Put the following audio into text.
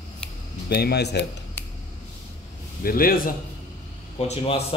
Bem mais reta. Beleza? Continuação.